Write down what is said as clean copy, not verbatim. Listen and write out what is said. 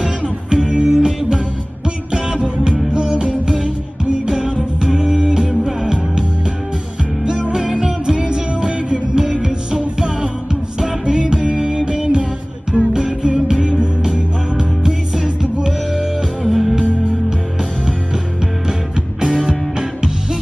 And I feel it right. We got a loving thing, we gotta feel it right. There ain't no danger we can make it so far. Stop believing now, but we can be who we are. Grease is the word.